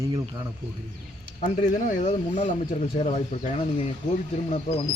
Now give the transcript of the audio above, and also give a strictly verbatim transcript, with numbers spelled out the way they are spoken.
நீங்களும் காணப்போகிறீர்கள். அன்றைய தினம் ஏதாவது முன்னாள் அமைச்சர்கள் சேர வாய்ப்பு இருக்கா? ஏன்னா நீங்கள் கோபி திருமணப்ப வந்து.